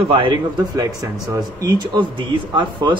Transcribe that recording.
The wiring of the flex sensors. Each of these are first